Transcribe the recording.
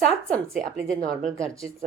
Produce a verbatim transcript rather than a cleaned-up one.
सात चमचे आपले जे नॉर्मल घरचे.